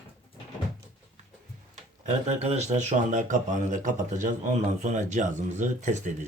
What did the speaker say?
Evet arkadaşlar, şu anda kapağını da kapatacağız. Ondan sonra cihazımızı test edeceğiz.